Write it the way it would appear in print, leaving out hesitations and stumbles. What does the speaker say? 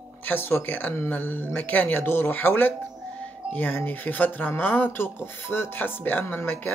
تحس وكأن المكان يدور حولك، يعني في فترة ما توقف تحس بأن المكان.